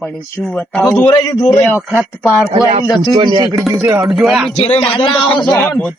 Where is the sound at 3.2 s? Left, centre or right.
Right.